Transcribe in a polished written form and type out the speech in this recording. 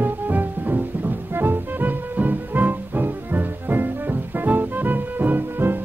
(no speech)